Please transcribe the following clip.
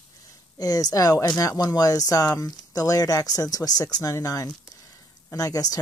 Is, oh, and that one was, the layered accents was $6.99. And I guess